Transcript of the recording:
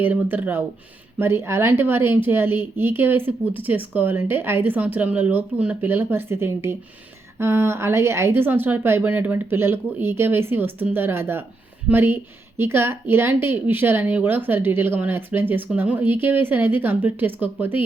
వేలిముద్ర రావు. మరి అలాంటి వారు ఏం చేయాలి? ఈకేవైసీ పూర్తి చేసుకోవాలంటే 5 సంవత్సరముల లోపు ఉన్న పిల్లల పరిస్థితి ఏంటి? అలాగే 5 సంవత్సరాలు పైబడినటువంటి పిల్లలకు ఈకేవైసీ వస్తుందా రాదా? మరి ఇక ఇలాంటి విషయాలనేవి కూడా ఒకసారి డీటెయిల్గా మనం ఎక్స్ప్లెయిన్ చేసుకుందాము. ఈకేవైసీ అనేది కంప్లీట్ చేసుకోకపోతే.